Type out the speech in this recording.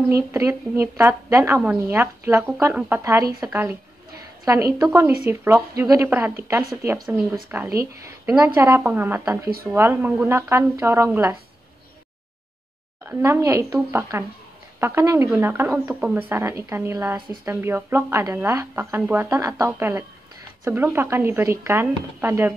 Nitrit, nitrat, dan amoniak dilakukan 4 hari sekali. Selain itu, kondisi flok juga diperhatikan setiap seminggu sekali dengan cara pengamatan visual menggunakan corong gelas. Keenam yaitu pakan. Pakan yang digunakan untuk pembesaran ikan nila sistem bioflok adalah pakan buatan atau pelet. Sebelum pakan diberikan pada